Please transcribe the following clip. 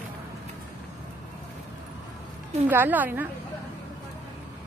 Belum jalan ni nak.